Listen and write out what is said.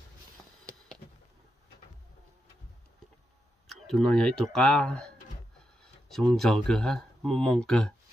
Tụi nó nhảy tụi cá xong giờ cơ ha, mong mong cơ.